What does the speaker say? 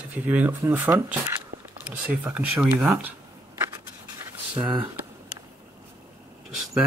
If you're viewing it from the front, I'll see if I can show you that. It's just there.